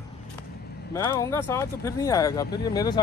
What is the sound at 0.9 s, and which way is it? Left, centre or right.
Speech, centre.